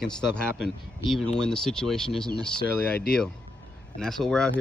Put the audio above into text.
Stuff happen, even when the situation isn't necessarily ideal. And that's what we're out here.